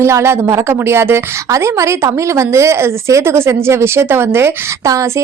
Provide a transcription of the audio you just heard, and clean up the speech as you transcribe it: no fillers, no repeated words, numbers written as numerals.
தமிழால அது மறக்க முடியாது. அதே மாதிரி தமிழ் வந்து சேதுக்கு செஞ்ச விஷயத்த வந்து.